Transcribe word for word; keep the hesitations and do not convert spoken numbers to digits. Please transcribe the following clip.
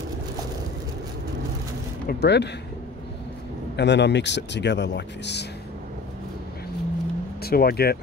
Of bread, and then I mix it together like this till I get.